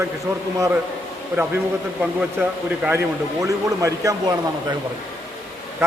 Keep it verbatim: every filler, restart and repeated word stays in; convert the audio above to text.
കിഷോർ കുമാർ ഒരു അഭിമുഖത്തിൽ പങ്കുവച്ച ഒരു കാര്യമുണ്ട്. വോളിബോൾ മരിക്കാൻ പോവാണെന്നാണ് അദ്ദേഹം പറഞ്ഞത്.